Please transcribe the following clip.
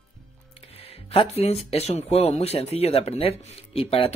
Hatchlings es un juego muy sencillo de aprender y para